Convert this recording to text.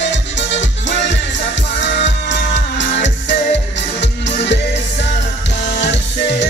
Vuelve a desaparecer, desaparecer.